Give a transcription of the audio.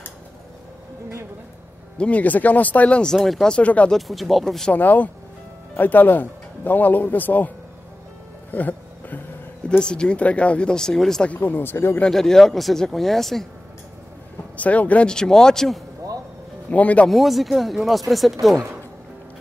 Domingo, né? Domingo. Esse aqui é o nosso Tailanzão, ele quase foi jogador de futebol profissional. Aí, Tailan, dá um alô pro pessoal. E decidiu entregar a vida ao Senhor e está aqui conosco. Ali é o grande Ariel, que vocês já conhecem. Esse aí é o grande Timóteo, um homem da música e o nosso preceptor.